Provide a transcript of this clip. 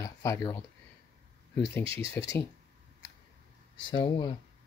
5-year-old who thinks she's 15. So,